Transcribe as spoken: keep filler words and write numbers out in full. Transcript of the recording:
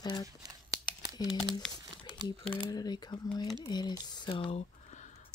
That is the paper that they come with. It is so